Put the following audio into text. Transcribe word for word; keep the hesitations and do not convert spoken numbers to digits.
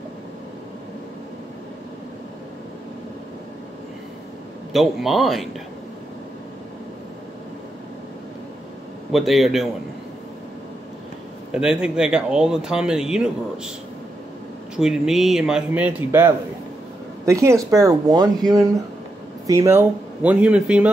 don't mind what they are doing. And they think they got all the time in the universe. Treated me and my humanity badly. They can't spare one human female, one human female.